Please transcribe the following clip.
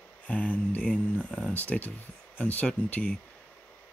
And in a state of uncertainty.